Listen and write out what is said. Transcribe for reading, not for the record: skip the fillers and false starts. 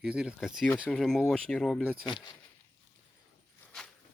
Ізрідка ці ось вже молочні робляться.